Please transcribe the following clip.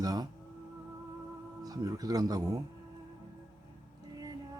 3 이렇게 들어간다고.